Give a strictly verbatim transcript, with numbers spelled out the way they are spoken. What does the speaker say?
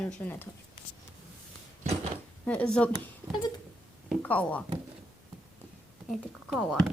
Już nie to. Zob- Nawet koło. Nie tylko koło.